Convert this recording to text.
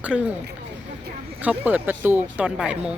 ครึ่ง เขาเปิดประตูตอนบ่ายโมง